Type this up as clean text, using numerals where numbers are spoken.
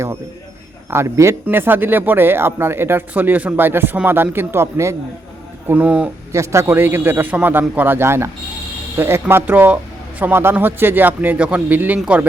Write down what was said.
হবে। আর বেড নেশা দিলে পরে আপনার এটার সলিউশন বা এটার সমাধান কিন্তু আপনি কোনো চেষ্টা করেই কিন্তু এটা সমাধান করা যায় না। তো একমাত্র সমাধান হচ্ছে যে আপনি যখন বিল্ডিং করবেন।